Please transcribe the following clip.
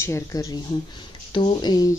Share कर रही हूँ। तो।